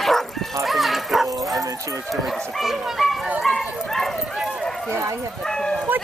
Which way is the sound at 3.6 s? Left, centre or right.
Centre.